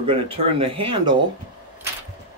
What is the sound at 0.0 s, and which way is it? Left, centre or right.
Speech, right.